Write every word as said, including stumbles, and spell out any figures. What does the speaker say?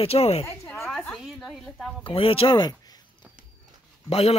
Chover. Ah, sí, no, sí lo estamos. Como dice Chover. Vaya.